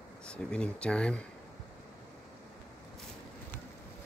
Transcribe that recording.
It's evening time.